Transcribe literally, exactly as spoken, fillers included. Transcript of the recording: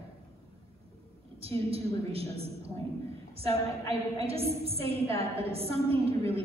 To, to Larisha's point. So I, I, I just say that, that it's something to really